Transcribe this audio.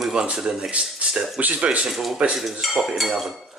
Move on to the next step, which is very simple. We'll basically just pop it in the oven.